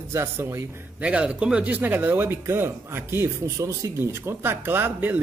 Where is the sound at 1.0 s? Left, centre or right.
Centre; by 3.2 s right.